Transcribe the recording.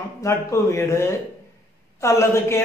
நட்பு வீடு அல்லது கே.